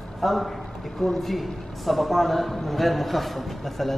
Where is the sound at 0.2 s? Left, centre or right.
Centre.